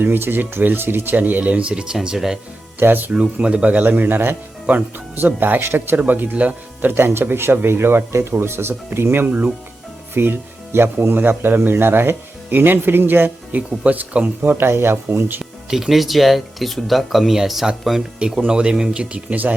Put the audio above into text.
रिअलमीचे जे 12 सिरीजचे आणि 11 सिरीजचे हँडसेट आहे, त्याच लुकमध्ये बघायला मिळणार आहे. पण थोडंसं बॅक स्ट्रक्चर बघितलं तर त्यांच्यापेक्षा वेगळं वाटतंय. थोडंसं असं premium look feel या फोनमध्ये आपल्याला मिळणार आहे. In hand feeling जी आहे ही खूपच कम्फर्ट आहे या फोनची. थिकनेस जी आहे ती सुद्धा कमी आहे. 7.89 mmची थिकनेस आहे.